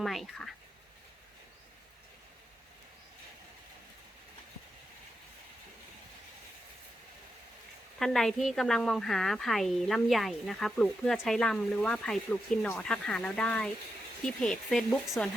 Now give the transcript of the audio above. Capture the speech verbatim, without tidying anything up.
ใหม่ค่ะ ท่านใดที่กำลังมองหาไผ่ลำใหญ่นะคะ ปลูกเพื่อใช้ลำหรือว่าไผ่ปลูกกินหน่อทักหาเราได้ ที่เพจ Facebook สวน